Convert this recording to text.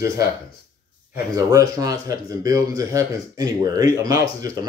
Just happens. Happens at restaurants, happens in buildings, it happens anywhere. A mouse is just a